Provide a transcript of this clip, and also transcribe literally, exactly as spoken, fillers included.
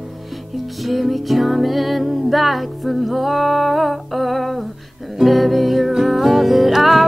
You keep me coming back for more. And baby, you're all that I